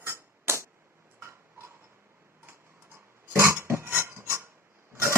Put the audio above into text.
(no speech)